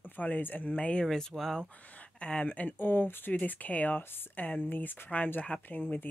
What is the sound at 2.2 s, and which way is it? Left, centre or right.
Speech, left.